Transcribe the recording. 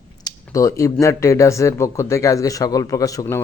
তো ইবনার ট্রেডার্সের পক্ষ থেকে আজকে সকল প্রকার শুকনো।